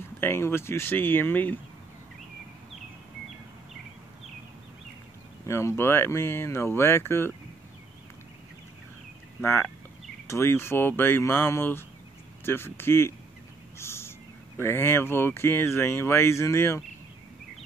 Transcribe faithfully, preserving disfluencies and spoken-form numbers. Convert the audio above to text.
That ain't what you see in me. Young black man, no record. Not three, four baby mamas, different kids, with a handful of kids, ain't raising them.